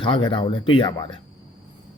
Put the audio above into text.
ထားကြတာကိုလည်းတွေ့ရပါတယ်။